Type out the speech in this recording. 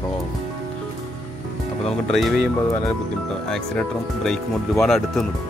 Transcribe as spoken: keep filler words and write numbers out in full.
കുറവാകും. അപ്പോൾ നമുക്ക് ഡ്രൈവ് ചെയ്യുമ്പോൾ അത് വളരെ ബുദ്ധിമുട്ടാണ്. ആക്സിലേറ്ററും ബ്രേക്കും കൊണ്ട് ഒരുപാട് അടുത്ത് നിൽക്കും.